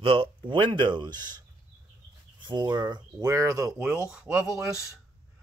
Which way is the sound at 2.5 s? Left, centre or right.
Right.